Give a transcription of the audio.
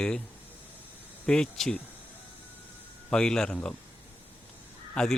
பேச்சு பயிலரங்கம். அதில்.